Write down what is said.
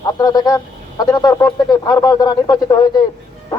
আপনারা দেখেন, স্বাধীনতার পর থেকে বারবার যারা নির্বাচিত হয়েছে।